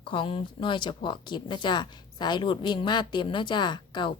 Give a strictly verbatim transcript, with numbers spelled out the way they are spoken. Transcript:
ของน้อยเฉพาะกิจนะจ้าสายหลุดวิ่งมาเต็มเนาะจ้าเก้า